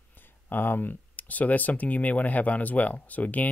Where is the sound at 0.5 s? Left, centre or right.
Left.